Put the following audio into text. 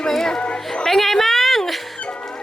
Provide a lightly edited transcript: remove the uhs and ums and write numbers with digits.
เป็นไงมั่ง?